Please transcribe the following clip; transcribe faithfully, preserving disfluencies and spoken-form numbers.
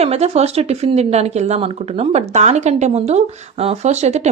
మేమైతే first tiffin తినడానికి వెళ్దాం అనుకుంటున్నాం. బట్ దానికంటే ముందు ఫస్ట్ అయితే.